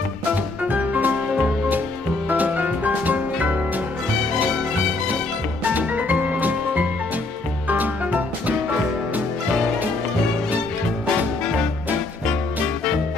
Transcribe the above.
(no speech)